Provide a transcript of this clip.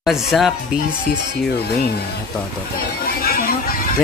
What's up? This is your Rain. Ito.